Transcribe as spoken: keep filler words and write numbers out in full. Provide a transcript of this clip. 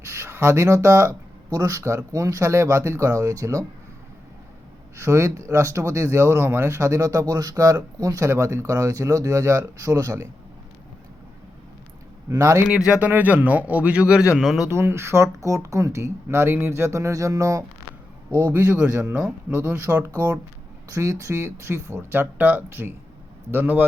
স্বাধীনতা পুরস্কার কোন সালে বাতিল করা হয়েছিল? শহীদ রাষ্ট্রপতি জিয়াউর রহমানের স্বাধীনতা পুরস্কার কোন সালে বাতিল করা হয়েছিল? দুই হাজার ষোলো সালে। নারী নির্যাতনের জন্য অভিযোগের জন্য নতুন শর্ট কোড কোনটি? নারী নির্যাতনের জন্য অভিযোগের জন্য নতুন short code three three three four, চারটা থ্রি। ধন্যবাদ।